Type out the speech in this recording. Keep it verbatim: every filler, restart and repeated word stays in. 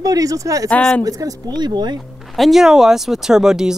Turbo diesel, it's got, it's and got, it's got a spoolie boy. And you know us with turbo diesel.